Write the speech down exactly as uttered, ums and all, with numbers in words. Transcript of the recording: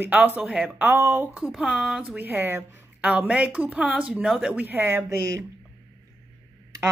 We also have all coupons. We have Almay coupons. You know that we have the